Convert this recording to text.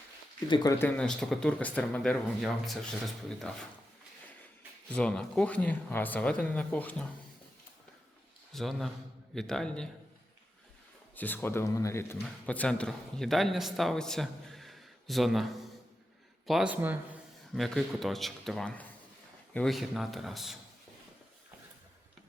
І декоративна штукатурка з термодеревом, я вам це вже розповідав. Зона кухні, газ заведений на кухню. Зона вітальні зі сходовими монолітами. По центру їдальня ставиться, зона плазми, м'який куточок, диван і вихід на терасу.